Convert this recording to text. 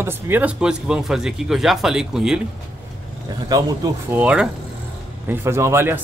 Uma das primeiras coisas que vamos fazer aqui, que eu já falei com ele, é arrancar o motor fora, pra gente fazer uma avaliação.